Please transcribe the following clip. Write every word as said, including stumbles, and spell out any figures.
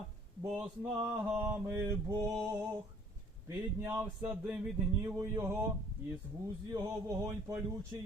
Бо з нами Бог. Піднявся дим від гніву його, і з вуст його вогонь палючий.